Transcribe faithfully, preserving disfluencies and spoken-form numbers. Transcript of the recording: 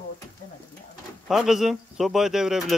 Ha kızım, sobayı devirebilir.